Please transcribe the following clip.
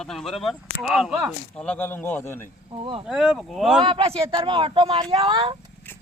તમે બરાબર? ઓહો. અલગ અલગ ઊંઘો, વાંધો નહીં. ઓહો. એ ભગવાન. આપણા ખેતરમાં ઓટો મારી આવો.